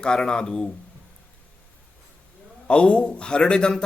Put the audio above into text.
ಕಾರಣ ಆದವು. ಅವು ಹರಡಿದಂಥ.